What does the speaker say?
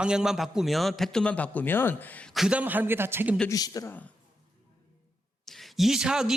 방향만 바꾸면, 패턴만 바꾸면 그 다음 하나님께 다 책임져 주시더라. 이삭이.